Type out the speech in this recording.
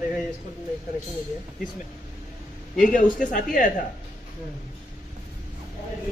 इसको कनेक्शन नहीं दिया। इसमें ये क्या उसके साथ ही आया था?